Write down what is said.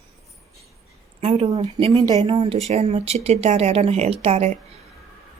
ಅವರು ನಿಮ್ಮಿಂದ ಏನೋ ಒಂದು ವಿಷಯವನ್ನು ಮುಚ್ಚಿಟ್ಟಿದ್ದಾರೆ, ಅದನ್ನು ಹೇಳ್ತಾರೆ.